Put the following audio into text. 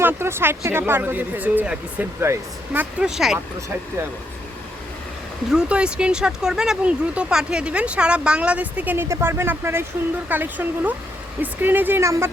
মাত্র 60 টাকা পার গজে পেয়ে যাচ্ছেন। একই সেম প্রাইস, মাত্র 60। মাত্র 60 টাকা গজ। দ্রুত স্ক্রিনশট করবেন এবং দ্রুত পাঠিয়ে দিবেন। সারা বাংলাদেশ থেকে নিতে পারবেন আপনারা এই সুন্দর কালেকশনগুলো। স্ক্রিনে যে নাম্বার।